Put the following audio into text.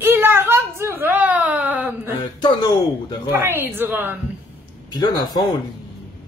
Il leur offre du rhum! Un tonneau de rhum. Ben du rhum! Puis là, dans le fond,